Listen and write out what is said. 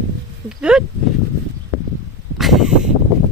Good.